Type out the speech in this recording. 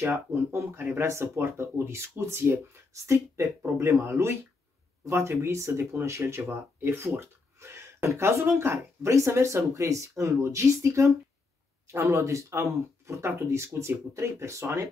Un om care vrea să poartă o discuție strict pe problema lui va trebui să depună și el ceva efort. În cazul în care vrei să mergi să lucrezi în logistică, am purtat o discuție cu trei persoane.